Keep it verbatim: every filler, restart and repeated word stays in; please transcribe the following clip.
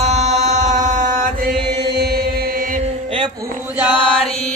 ए पुजारी।